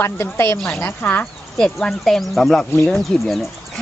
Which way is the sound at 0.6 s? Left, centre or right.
Centre.